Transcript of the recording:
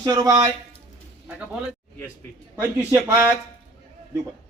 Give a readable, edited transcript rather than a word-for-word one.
रुपये. 2505 देऊ का?